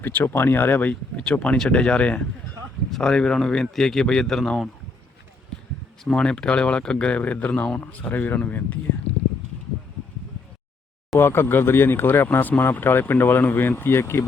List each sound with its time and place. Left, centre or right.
0.0 s speech: left
1.1 s speech: centre
6.1 s speech: centre
11.2 s speech: left